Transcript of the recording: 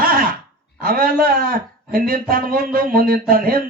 ಅವೆಲ್ಲ ಹಿಂದಿನ ತನ್ ಮುಂದು, ಮುಂದಿನ ತನ್ ಹಿಂದ.